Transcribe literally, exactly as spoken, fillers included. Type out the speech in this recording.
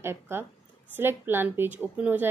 App का select plan page open हो जाएगा।